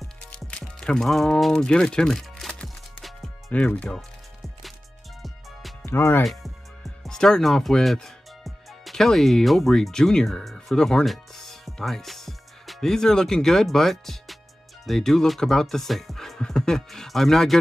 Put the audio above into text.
Come on, give it to me. There we go. All right. Starting off with Kelly Oubre Jr. for the Hornets. Nice. These are looking good, but they do look about the same. I'm not good.